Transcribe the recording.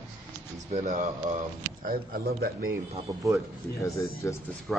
He's been I love that name, Papa Boot, because it just describes.